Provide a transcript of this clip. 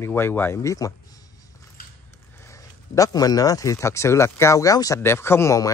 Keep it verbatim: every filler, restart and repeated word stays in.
Đi quay hoài em biết mà. Đất mình á thì thật sự là cao ráo sạch đẹp, không màu mã.